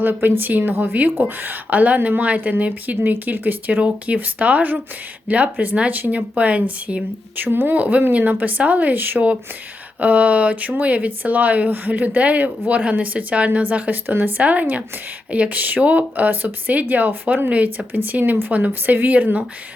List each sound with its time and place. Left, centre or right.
0.0 s speech: right
7.3 s speech: right